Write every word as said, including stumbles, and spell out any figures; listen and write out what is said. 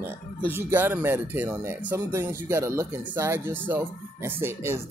that, 'cause you gotta meditate on that. Some things you gotta look inside yourself and say, is